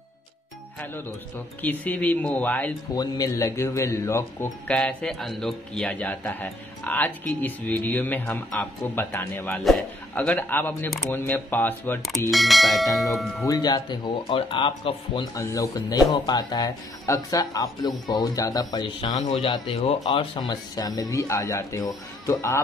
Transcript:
Hello दोस्तों, किसी भी मोबाइल फ़ोन में लगे हुए लॉक को कैसे अनलॉक किया जाता है, आज की इस वीडियो में हम आपको बताने वाले हैं। अगर आप अपने फ़ोन में password, pin, pattern lock भूल जाते हो और आपका फ़ोन अनलॉक नहीं हो पाता है, अक्सर आप लोग बहुत ज़्यादा परेशान हो जाते हो और समस्या में भी आ जाते हो। तो आप